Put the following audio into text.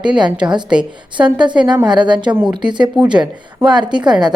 यांच्या हस्ते संत सेना महाराजांच्या मूर्तीचे पूजन व आरती करण्यात.